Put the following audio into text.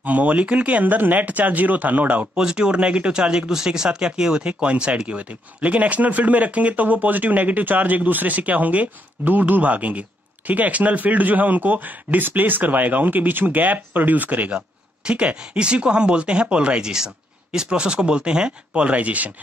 Molecule के अंदर net charge zero था, no doubt, positive और नेगेटिव चार्ज एक दूसरे के साथ क्या किए हुए थे, कोइंसाइड किए हुए थे। लेकिन एक्सटर्नल फील्ड में रखेंगे तो वो positive negative charge एक दूसरे से क्या होंगे, दूर दूर भागेंगे, ठीक है। एक्सटर्नल फील्ड जो है उनको डिस्प्लेस करवाएगा, उनके बीच में गैप प्रोड्यूस करेगा, ठीक है। इसी को हम बोलते हैं पोलराइजेशन, इस प्रोसेस को बोलते हैं पोलराइजेशन।